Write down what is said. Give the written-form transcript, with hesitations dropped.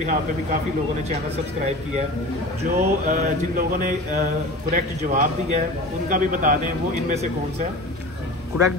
यहाँ पे भी काफ़ी लोगों ने चैनल सब्सक्राइब किया है। जिन लोगों ने करेक्ट जवाब दिया है उनका भी बता दें वो इनमें से कौन सा है। करेक्ट।